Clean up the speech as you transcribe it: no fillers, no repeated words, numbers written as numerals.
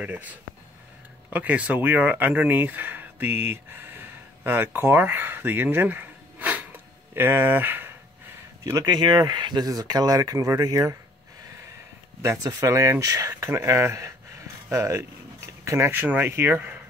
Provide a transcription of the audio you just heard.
It is. Okay, so we are underneath the car, the engine. If you look at here, this is a catalytic converter here. That's a flange connection right here.